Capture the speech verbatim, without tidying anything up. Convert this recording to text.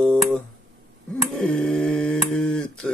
Nic.